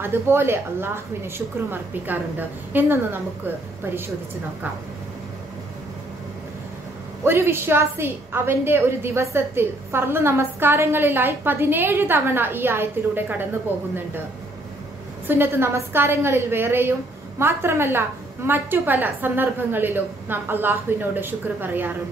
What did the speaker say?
അതുപോലെ അള്ളാഹുവിന് ശുക്റും അർപ്പിക്കാറുണ്ട് എന്നൊന്ന് നമുക്ക് പരിശോധിച്ച് നോക്കാം. ഒരു വിശ്വാസി അവന്റെ ഒരു ദിവസത്തിൽ ഫർള് നമസ്കാരങ്ങളിലായി 17 തവണ ഈ ആയത്തിലൂടെ കടന്നു പോകുന്നുണ്ട്. സുന്നത്ത് നമസ്കാരങ്ങളിൽ വേറെയും, മാത്രമല്ല മറ്റു പല സന്ദർഭങ്ങളിലും നാം അള്ളാഹുവിനോട് ശുക്ർ പറയാറുണ്ട്.